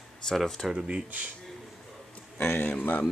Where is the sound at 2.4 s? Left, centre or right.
Left.